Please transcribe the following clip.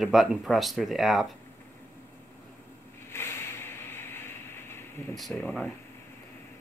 A button press through the app. You can see when I